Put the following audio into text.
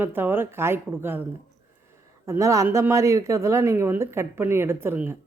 தவிர காய் கொடுக்காதுங்க. அதனால் அந்த மாதிரி இருக்கிறதெல்லாம் நீங்கள் வந்து கட் பண்ணி எடுத்துருங்க.